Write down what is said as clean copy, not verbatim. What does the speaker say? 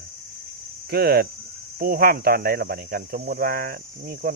เกิดปู่พร้อมตอนใดล่ะบัดนี้กัน สมมุติว่ามีคน